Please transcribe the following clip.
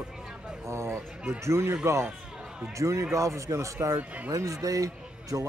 The junior golf. The junior golf is going to start Wednesday, July.